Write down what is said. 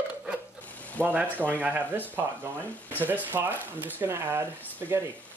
While that's going, I have this pot going. To this pot, I'm just going to add spaghetti.